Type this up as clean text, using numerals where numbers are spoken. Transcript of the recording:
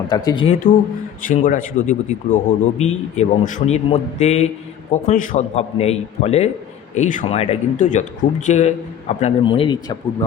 থাকছে। যেহেতু সিংহ রাশির অধিপতি গ্রহ রবি এবং শনির মধ্যে কখনোই সদ্ভাব নেই, ফলে এই সময়টা কিন্তু খুব যে আপনাদের মনের ইচ্ছা পূর্ণ।